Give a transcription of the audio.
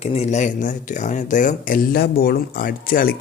കളിക്കുന്നില്ല എന്ന അദ്ദേഹം എല്ലാ ബോളും അടിച്ച് കളിക്കും.